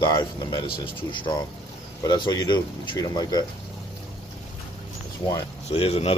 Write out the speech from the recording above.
Die from the medicine, it's too strong. But that's all you do. You treat them like that. That's one. So here's another.